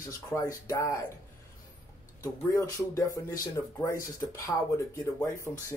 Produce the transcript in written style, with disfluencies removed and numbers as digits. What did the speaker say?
Christ died. The real true definition of grace is the power to get away from sin.